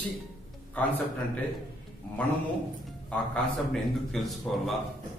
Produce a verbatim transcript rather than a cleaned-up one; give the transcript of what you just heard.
Concept అంటే మనము ఆ కాన్సెప్ట్ని ఎందుకు తెలుసుకోవాలా?